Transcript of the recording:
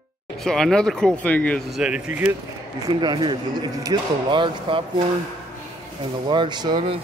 So another cool thing is that if you come down here, if you get the large popcorn and the large soda,